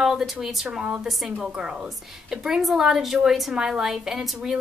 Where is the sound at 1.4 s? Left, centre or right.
Centre.